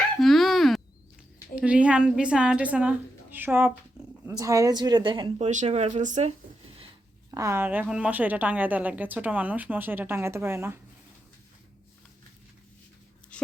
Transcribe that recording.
রিহান বিছানা টিছানা সব ঝাইরে ঝুড়ে দেখেন পরিষ্কার করে ফেলছে। আর এখন মশারিটা টাঙ্গায় দেওয়া লাগে, ছোট মানুষ মশারিটা টাঙ্গাইতে পারে না।